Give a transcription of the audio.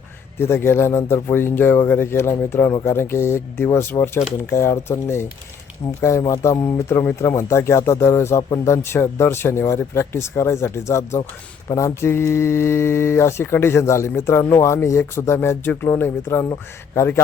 तिथं गेल्यानंतर पुढे एन्जॉय वगैरे केला मित्रांनो, कारण की एक दिवस वर्षातून काही अडचण नाही. मग काय मग आता मित्र मित्र म्हणता की आता दरवेळेस आपण दर शनिवारी प्रॅक्टिस करायसाठी जात जाऊ. पण आमची अशी कंडिशन झाली मित्रांनो, आम्ही एकसुद्धा मॅच जिंकलो नाही मित्रांनो, कारण की.